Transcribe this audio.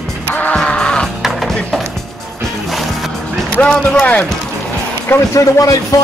Round the round, coming through the 185.